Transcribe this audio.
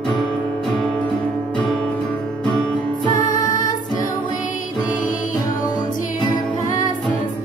Fast away the old year passes.